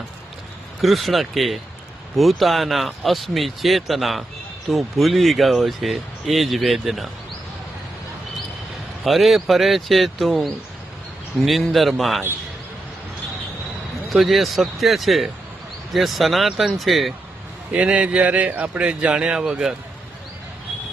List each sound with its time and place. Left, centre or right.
0.8 s speech: centre
9.0 s speech: centre
14.1 s speech: centre
17.7 s speech: centre